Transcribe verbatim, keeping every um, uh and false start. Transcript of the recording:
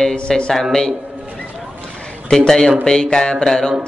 សេសាមិ។ ទីតីអំពីការប្រារព្ធ។